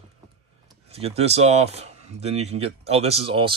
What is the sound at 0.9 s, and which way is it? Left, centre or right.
Speech, centre.